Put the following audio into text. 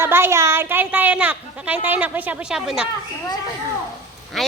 Bayan, kain tayo, nak. Kakain tayo, nak. May shabu-shabu, nak.